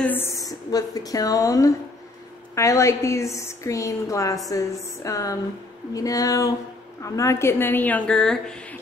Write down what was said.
With the kiln, I like these green glasses. You know, I'm not getting any younger.